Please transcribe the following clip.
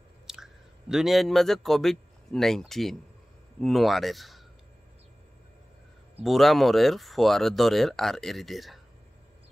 Duniyait mazé COVID-19 nuarer. Bura morer, fuare dórer ar eri der.